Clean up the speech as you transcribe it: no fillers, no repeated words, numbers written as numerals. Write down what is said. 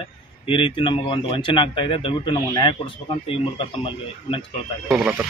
ಈ ರೀತಿ ನಮಗೆ ಒಂದು ವಂಚನೆ ಆಗ್ತಾ ಇದೆ. ದಯವಿಟ್ಟು ನಮಗೆ ನ್ಯಾಯ ಕೊಡಿಸ್ಬೇಕಂತ ಈ ಮೂಲಕ ತಮ್ಮಲ್ಲಿ ವಿನಂತಿಸ್ಕೊಳ್ತಾ ಇದ್ದೇವೆ.